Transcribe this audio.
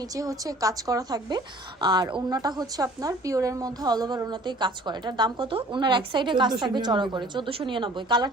নিচে হচ্ছে কাজ করা থাকবে, আর ওড়নাটা হচ্ছে আপনার পিওরের মধ্যে অল ওভার ওড়নাতেই কাজ করা। এটার দাম কত? ওনার এক সাইডে কাজ থাকবে চড়া করে, 1499। কালার।